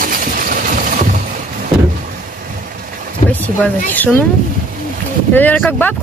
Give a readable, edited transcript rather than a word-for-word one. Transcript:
Спасибо за тишину. Я, наверное, как бабка.